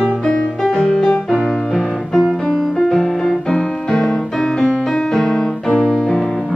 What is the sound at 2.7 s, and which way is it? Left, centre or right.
Music, centre.